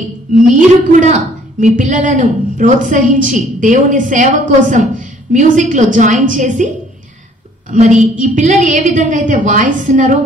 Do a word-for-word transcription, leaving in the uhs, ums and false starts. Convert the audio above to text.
మీరు కూడా మీ పిల్లలను ప్రోత్సహించి దేవుని సేవ కోసం మ్యూజిక్లో జాయిన్ చేసి, మరి ఈ పిల్లలు ఏ విధంగా అయితే వాయిస్తున్నారో.